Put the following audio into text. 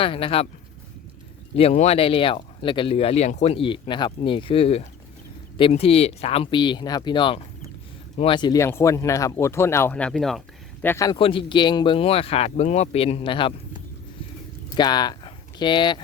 นะครับ เลี้ยงงัวได้แล้ว แล้วก็เหลือเลี้ยงคนอีกนะครับ นี่คือเต็มที่ 3 ปีนะครับ พี่น้อง งัวสิเลี้ยงคนนะครับ อดทนเอานะครับพี่น้อง แต่คันคนที่เก่งเบิ่งงัวขาดเบิ่งงัวเป็นนะครับ กะแค่